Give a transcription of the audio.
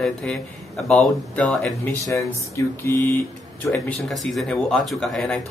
रहे थे about the admissions, क्योंकि जो एडमिशन का सीजन है वो आ चुका है एंड I